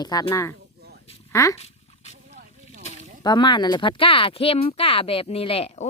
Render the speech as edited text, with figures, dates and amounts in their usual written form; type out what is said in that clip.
คาดหน้า ฮะ ประมาณนั่นแหละ พัดก้าเข็มก้าแบบนี้แหละ โอ